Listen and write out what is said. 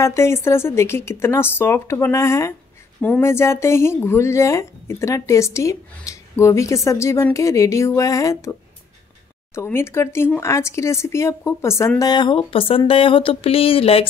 आते हैं इस तरह से। देखिए कितना सॉफ्ट बना है, मुंह में जाते ही घुल जाए, इतना टेस्टी गोभी की सब्जी बनके रेडी हुआ है। तो उम्मीद करती हूँ आज की रेसिपी आपको पसंद आया हो। पसंद आया हो तो प्लीज़ लाइक।